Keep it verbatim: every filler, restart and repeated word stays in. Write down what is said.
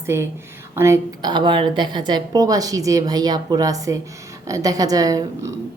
অনেক আবার দেখা যায় প্রবাসী যে ভাইয়া আপুরা আছে, দেখা যায়।